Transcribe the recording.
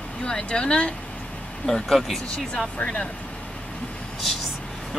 You want a donut? Or a cookie. So she's offering up. You